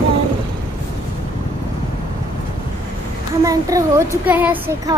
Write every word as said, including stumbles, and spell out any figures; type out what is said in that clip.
हम एंटर हो चुके हैं शेखा।